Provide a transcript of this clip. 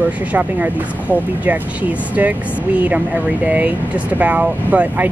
Grocery shopping are these Colby Jack cheese sticks. We eat them every day, just about, but I